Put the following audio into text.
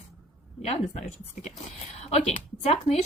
Я не знаю, що це таке. Окей, ця книжка.